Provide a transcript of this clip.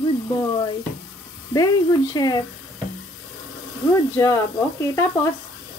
Good boy. Very good, chef. Good job. Okay, tapos,